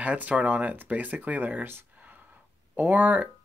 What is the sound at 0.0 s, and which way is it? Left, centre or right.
Speech, right.